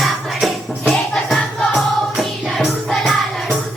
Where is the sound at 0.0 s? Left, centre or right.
Centre.